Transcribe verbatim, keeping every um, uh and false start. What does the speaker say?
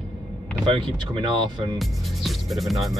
The phone keeps coming off and it's just a bit of a nightmare.